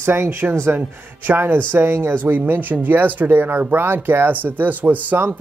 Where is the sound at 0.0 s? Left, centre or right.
Right.